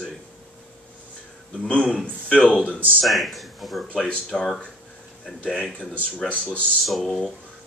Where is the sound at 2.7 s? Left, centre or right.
Right.